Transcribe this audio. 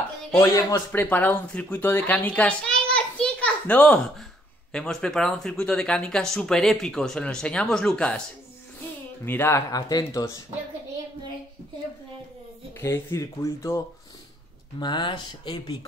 Hoy hemos preparado un circuito de canicas. ¡Caigo, chicos! ¡No! Hemos preparado un circuito de canicas súper épico. Se lo enseñamos, Lucas. Sí. Mirad, atentos. Yo creo que... ¡Qué circuito más épico!